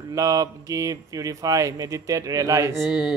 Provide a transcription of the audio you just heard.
Love, give, purify, meditate, realize.